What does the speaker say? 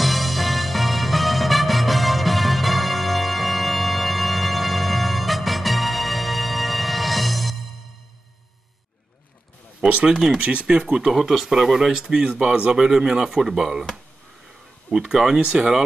V posledním příspěvku tohoto zpravodajství vás zavedeme na fotbal. Utkání se hrálo.